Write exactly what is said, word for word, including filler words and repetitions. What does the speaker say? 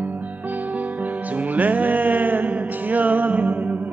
Chung len thiamin.